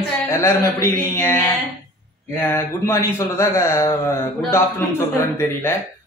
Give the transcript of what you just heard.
எல்லாரும் எப்படி இருக்கீங்க? குட் மார்னிங் சொல்றதா குட் ஆஃப்டர்நூன் சொல்றதான்னு தெரியல.